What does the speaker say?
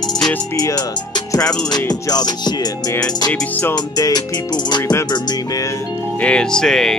This be a traveling job and shit, man. Maybe someday people will remember me, man, and say,